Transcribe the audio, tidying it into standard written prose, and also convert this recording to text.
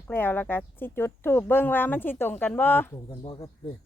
แล้วแล้วก็ที่จุดธูปเบิ้งว่ามันที่ตรงกันบ่ ตรงกันบ่ครับเลข